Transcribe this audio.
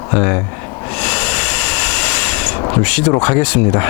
네. 좀 쉬도록 하겠습니다.